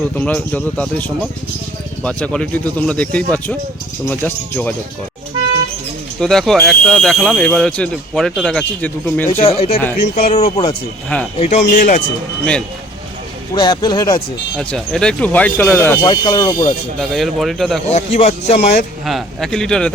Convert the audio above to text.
তো তোমরা যত তাড়াতাড়ি সম্ভব, বাচ্চা কোয়ালিটি তো তোমরা দেখতেই পাচ্ছ, তোমরা জাস্ট যোগাযোগ করো। তো দেখো, একটা দেখালাম, এবার হচ্ছে পরেরটা দেখাচ্ছি, যে দুটো মেল ছিল। এটা একটা ক্রিম কালারের ওপর আছে। এটাও মেল আছে। মেল। পুরো অ্যাপেল হেড আছে। আচ্ছা, এটা একটু হোয়াইট কালার আছে। হোয়াইট কালারের ওপর আছে। দেখো, এর বডিটা দেখো। একই বাচ্চা মায়ের। হ্যাঁ, একই লিটারের।